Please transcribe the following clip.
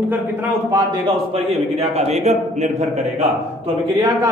कर कितना उत्पाद देगा उस पर ही अभिक्रिया का वेग निर्भर करेगा। तो अभिक्रिया का